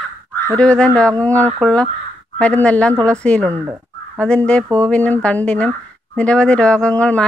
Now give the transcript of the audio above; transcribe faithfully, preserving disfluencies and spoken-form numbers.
ഒരുവിധം രോഗങ്ങൾക്കുള്ള മരുന്നെല്ലാം തുളസിയിലുണ്ട്. അതിൻ്റെ പൂവിനും തണ്ടിനും നിരവധി രോഗങ്ങൾ.